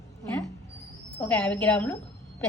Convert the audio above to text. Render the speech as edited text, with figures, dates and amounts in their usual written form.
ఒక 50 గ్రాములు.